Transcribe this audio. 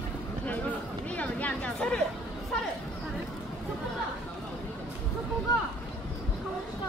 你怎么这样叫？猿、そこが。